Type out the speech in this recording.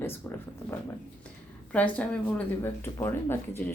Place করে ফেলতে পারবেন। প্রাইসটা আমি বলে দিব একটু পরে, বাকি জিনিস।